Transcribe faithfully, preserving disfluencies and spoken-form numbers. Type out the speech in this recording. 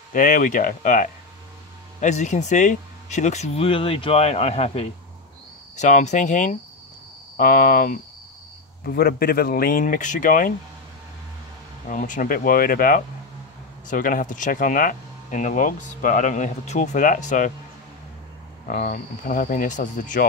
There we go. All right. As you can see, she looks really dry and unhappy. So I'm thinking, um, we've got a bit of a lean mixture going, um, which I'm a bit worried about. So we're gonna have to check on that in the logs, but I don't really have a tool for that, so um, I'm kinda hoping this does the job.